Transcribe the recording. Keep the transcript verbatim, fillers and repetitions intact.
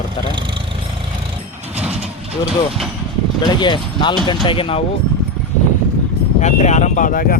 ಬರ್ತಾರೆ. ಇವ್ರದ್ದು ಬೆಳಗ್ಗೆ ನಾಲ್ಕು ಗಂಟೆಗೆ ನಾವು ಯಾತ್ರೆ ಆರಂಭ ಆದಾಗ.